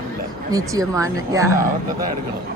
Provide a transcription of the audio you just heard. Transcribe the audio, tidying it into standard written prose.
நிச்சயமான யா. அவர்கிட்ட தான் எடுக்கணும்.